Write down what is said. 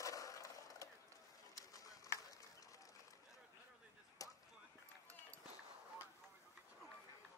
Literally just 1 foot.